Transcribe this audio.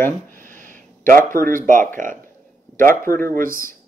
Doc Pruter's Bobcat. Doc Pruter was